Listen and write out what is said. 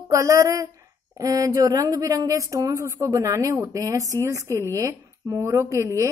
Colour जो रंग बिरंगे स्टोन्स उसको बनाने होते हैं सील्स के लिए, मोहरों के लिए।